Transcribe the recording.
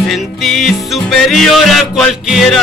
Sentí superior a cualquiera.